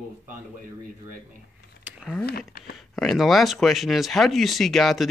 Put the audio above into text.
Will find a way to redirect me. All right. All right, and the last question is, how do you see God through